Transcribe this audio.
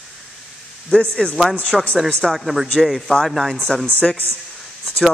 This is Lenz Truck Center stock number J5976. It's a